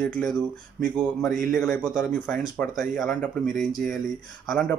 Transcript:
చేయట్లేదు, మీకు మరి ఇల్లీగల్ అయిపోతారు, మీ ఫైన్స్ పడతాయి. అలాంటప్పుడు మీరు ఏం చేయాలి? అలాంటప్పుడు.